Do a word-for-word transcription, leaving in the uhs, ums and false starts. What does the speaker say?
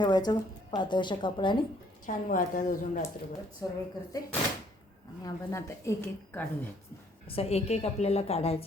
ठेवायचं पातळशा कपड्याने, छान वाळतात अजून रात्रभर. सर्व करते आणि आपण आता एक एक काढूया. असं एक एक आपल्याला काढायचं.